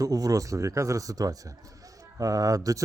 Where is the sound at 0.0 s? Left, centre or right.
Right.